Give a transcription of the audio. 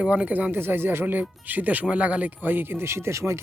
অনেকে জানতে চায় যে আসলে শীতের সময় লাগালে হয় কি, কিন্তু শীতের সময়।